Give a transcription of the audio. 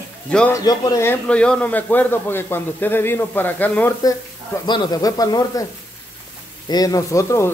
Yo, por ejemplo, yo no me acuerdo porque cuando usted se vino para acá al norte, bueno, se fue para el norte, nosotros.